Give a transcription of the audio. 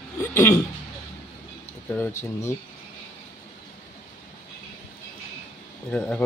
এটা রয়েছে নিপ। এটা এখন।